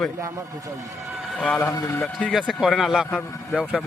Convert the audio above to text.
আমার পোষাই। ও আলহামদুলিল্লাহ, ঠিক আছে, করেন, আল্লাহ আপনার ব্যবসা।